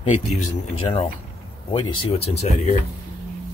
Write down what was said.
Hey, thieves in general. Wait do you see what's inside here.